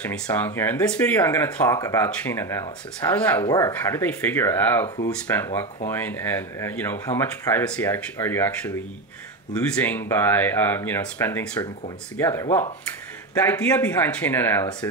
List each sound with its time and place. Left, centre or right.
0.0 s speech: centre
4.8 s speech: centre
5.3 s speech: centre